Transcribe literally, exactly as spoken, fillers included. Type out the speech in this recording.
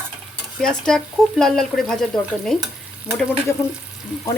পেঁয়াজটা খুব লাল লাল করে ভাজার দরকার নেই, মোটামুটি যখন অনেক।